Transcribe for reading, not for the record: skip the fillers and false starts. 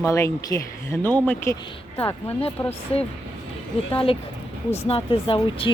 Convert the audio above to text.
Маленькі гномики. Так, мене просив Віталік узнати за оті.